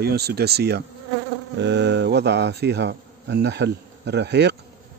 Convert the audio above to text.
عيون سداسية وضع فيها النحل الرحيق.